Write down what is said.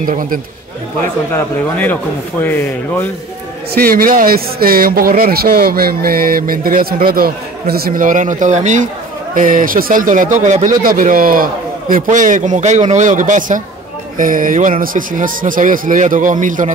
Contento. ¿Me podés contar a Pregoneros cómo fue el gol? Sí, mirá, es un poco raro. Yo me enteré hace un rato, no sé si me lo habrá notado a mí. Yo salto, la toco la pelota, pero después como caigo no veo qué pasa. Y bueno, no sé si no sabía si lo había tocado Milton.